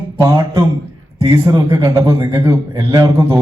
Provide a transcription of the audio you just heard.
പാട്ടും ടീസറും ഒക്കെ കണ്ടപ്പോൾ നിങ്ങൾക്ക് എല്ലാവർക്കും.